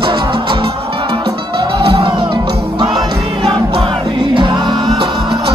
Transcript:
Maria, Maria.